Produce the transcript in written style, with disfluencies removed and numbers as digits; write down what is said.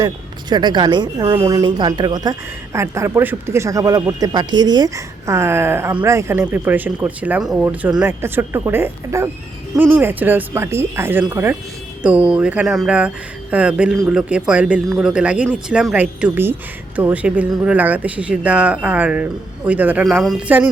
কিছু একটা গানে, আমার মনে নেই গানটার কথা। আর তারপরে সুপ্তিকে শাখা পলা পড়তে পাঠিয়ে দিয়ে আর আমরা এখানে প্রিপারেশন করছিলাম ওর জন্য একটা ছোট্ট করে একটা mini bachelors party আয়োজন করার। তো এখানে আমরা বেলুনগুলোকে, ফয়েল বেলুনগুলোকে লাগিয়ে নিচ্ছিলাম bride two B. তো সেই বেলুনগুলো লাগাতে শিশিরদা আর ওই দাদাটার নাম আমি তো জানি।